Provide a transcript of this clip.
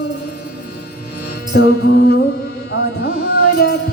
তবুও অধরা।